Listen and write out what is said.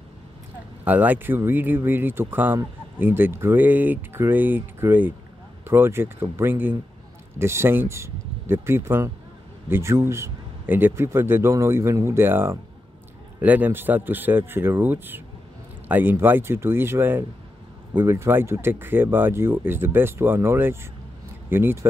I like you really, really to come in the great, great, great project of bringing the saints, the people, the Jews, and the people that don't know even who they are. Let them start to search the roots. I invite you to Israel. We will try to take care about you as the best to our knowledge. You need